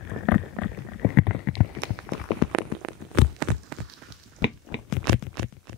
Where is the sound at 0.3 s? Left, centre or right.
Left.